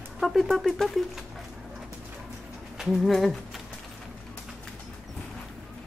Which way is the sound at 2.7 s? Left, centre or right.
Centre.